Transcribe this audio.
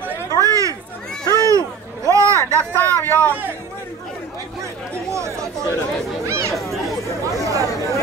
3, 2, 1. That's time, y'all.